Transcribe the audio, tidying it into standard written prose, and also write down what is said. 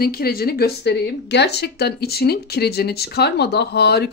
Kirecini göstereyim. Gerçekten içinin kirecini çıkarmada harika.